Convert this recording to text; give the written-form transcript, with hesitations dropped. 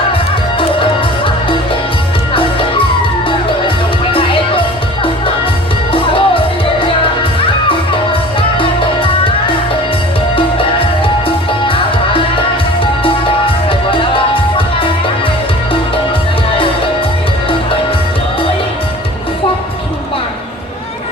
แซ่บขนาด